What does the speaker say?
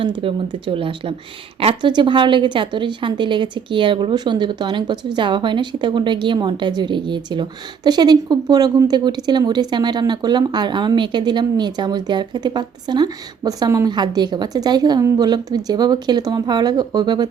সন্দ্বীপের মধ্যে চলে আসলাম। এত যে ভালো লেগেছে, এত যে শান্তি লেগেছে, কি আর বলবো। সন্দ্বীপে তো অনেক বছর যাওয়া হয় না, সীতাকুণ্ডে গিয়ে মনটা জুড়িয়ে গিয়েছিল। তো সেদিন খুব ভোরে ঘুম থেকে উঠেছিলাম, উঠে সেমাই রান্না করলাম আর আমার মেয়েকে দিলাম। মেয়ে চামচ দিয়ে আর খেতে পারতেছে না, বলছে আমি হাত দিয়ে খাবো। আচ্ছা যাই হোক, আমি বললাম তুমি যেভাবে খেলে তোমার ভালো লাগে ওইভাবে।